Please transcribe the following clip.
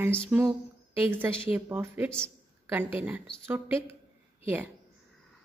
And smoke takes the shape of its container. So tick here.